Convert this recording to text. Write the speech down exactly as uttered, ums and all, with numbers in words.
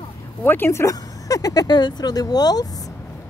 Walking through through the walls.